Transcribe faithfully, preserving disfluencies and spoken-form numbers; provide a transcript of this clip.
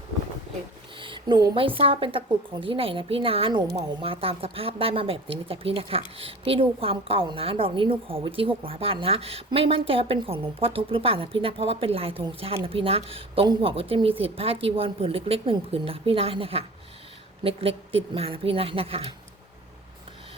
หนูไม่ทราบเป็นตะกรุดของที่ไหนนะพี่นะหนูเหมามาตามสภาพได้มาแบบนี้นะจ๊ะพี่นะคะ พี่ดูความเก่านะ ดอกนี้หนูขอไว้ที่หกร้อยบาทนะ ไม่มั่นใจว่าเป็นของหลวงพ่อทบหรือเปล่านะพี่นะเพราะว่าเป็นลายธงชาตินะพี่นะ ตรงหัวก็จะมีเศษผ้าจีวรผืนเล็กๆหนึ่งผืนนะพี่นะนะคะ เล็กๆติดมานะพี่นะนะคะ